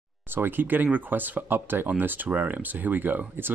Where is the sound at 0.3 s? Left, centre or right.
Right.